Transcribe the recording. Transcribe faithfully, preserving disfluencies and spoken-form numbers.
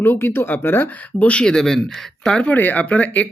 কিন্তু আপনারা বসিয়ে দেবেন। তারপরে আপনারা।